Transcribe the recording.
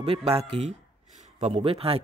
Bếp 3 kg và một bếp 2.